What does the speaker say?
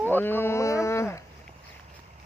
ของงาม